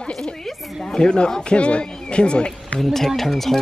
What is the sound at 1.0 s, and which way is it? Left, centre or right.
Speech, left.